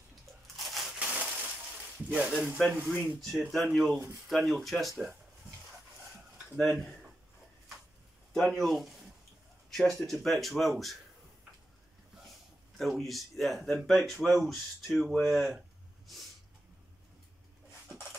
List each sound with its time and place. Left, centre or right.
0.6 s a sound: centre
0.9 s crushing: centre
2.0 s speech: centre
2.6 s speech: centre
3.2 s speech: centre
6.5 s speech: centre
8.3 s speech: centre
12.7 s speech: centre